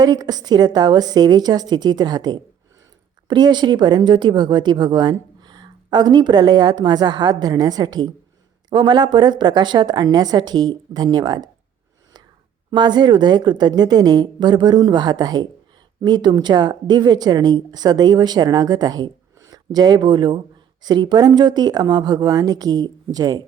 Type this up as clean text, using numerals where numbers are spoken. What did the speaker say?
आंतरिक स्थिरता व सेवेच्या स्थितीत राहते. प्रिय श्री परमज्योती भगवती भगवान, अग्निप्रलयात माझा हात धरण्यासाठी व मला परत प्रकाशात आणण्यासाठी धन्यवाद. माझे हृदय कृतज्ञतेने भरभरून वाहत आहे. मी तुमच्या दिव्यचरणी सदैव शरणागत आहे. जय बोलो श्री परमज्योती अमा भगवान की जय.